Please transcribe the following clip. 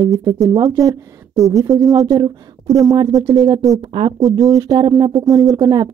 20% voucher. तो 20% voucher पूरे मार्च भर चलेगा। तो आपको जो स्टार अपना पोकेमॉन इवॉल्व करना है।